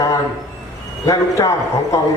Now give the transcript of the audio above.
การ และลูกจ้างของกอง